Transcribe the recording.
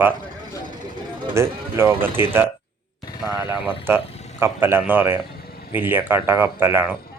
ഇത് ലോകത്തിത്തെ നാലാമത്തെ കപ്പലെന്ന് പറയാം. വില്യക്കാട്ട കപ്പലാണ്.